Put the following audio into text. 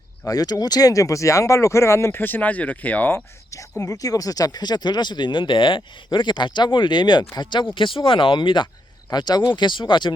이쪽 우측에는 지금 벌써 양발로 걸어가는 표시 나죠. 이렇게요. 조금 물기가 없어서 참 표시가 덜 날 수도 있는데, 이렇게 발자국을 내면 발자국 개수가 나옵니다. 발자국 개수가 지금